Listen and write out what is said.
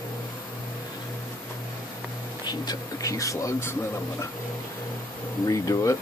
Key slugs, and then I'm gonna redo it.